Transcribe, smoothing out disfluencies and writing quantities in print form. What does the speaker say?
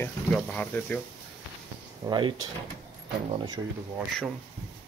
जो आप बाहर देते हो, right. I am gonna show you the washroom.